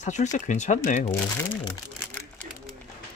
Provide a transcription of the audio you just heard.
사출색 괜찮네. 오호.